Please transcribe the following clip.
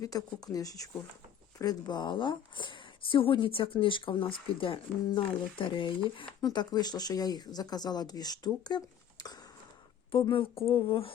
Таку книжечку придбала. Сьогодні ця книжка у нас піде на лотереї. Ну, так вийшло, що я їх заказала дві штуки помилково.